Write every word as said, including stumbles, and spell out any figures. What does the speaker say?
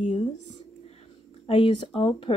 Use. I use all-purpose.